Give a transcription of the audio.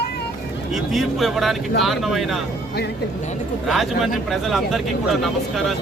ఈ తీర్పు ఇవ్వడానికి కారణమైన రాజమండ్రి ప్రజలందరికీ కూడా నమస్కారాలు.